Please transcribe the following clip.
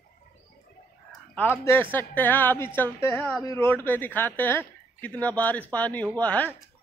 आप देख सकते हैं, अभी चलते हैं, अभी रोड पे दिखाते हैं कितना बारिश पानी हुआ है।